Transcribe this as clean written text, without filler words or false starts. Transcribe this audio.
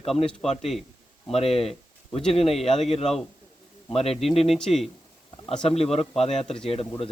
Communist party మరి ఉజ్జిని యాదగిరిరావు మరి డిండి నుంచి అసెంబ్లీ వరకు పాదయాత్ర చేయడం కూడా.